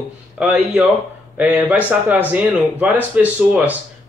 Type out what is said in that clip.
Aí, ó, vai estar trazendo várias pessoas.